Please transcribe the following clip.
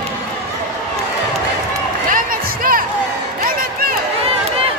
Mehmet işte! Mehmet mi?